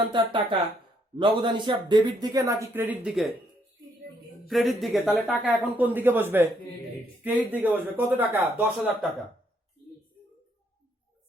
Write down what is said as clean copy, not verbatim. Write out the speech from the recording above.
তার টাকা, নগদান হিসাব ডেবিট দিকে নাকি ক্রেডিট দিকে? ক্রেডিট দিকে। তাহলে টাকা এখন কোন দিকে বসবে? ক্রেডিট দিকে বসবে। কত টাকা? 10,000 টাকা।